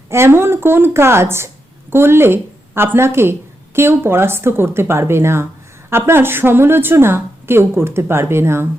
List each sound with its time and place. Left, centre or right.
0.1 s a woman's voice: right